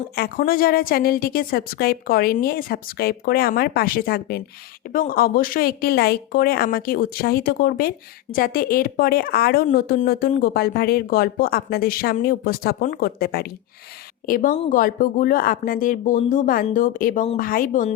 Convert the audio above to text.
এখনও যারা চ্যানেলটিকে সাবস্ক্রাইব করেননি, সাবস্ক্রাইব করে আমার পাশে থাকবেন এবং অবশ্যই একটি লাইক করে আমাকে উৎসাহিত করবেন, যাতে এরপরে আরও নতুন নতুন গোপাল ভাঁড়ের গল্প আপনাদের সামনে উপস্থাপন করতে পারি এবং গল্পগুলো আপনাদের বন্ধু বান্ধব এবং ভাই বোন।